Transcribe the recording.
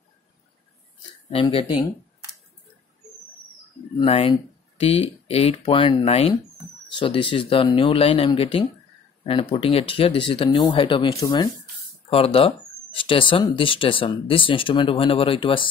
I am getting 98.9. So this is the new line I am getting and putting it here. This is the new height of instrument for the station, this station, this instrument whenever it was